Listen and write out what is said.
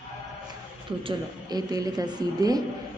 तो चलो, ये पहले था सीधे।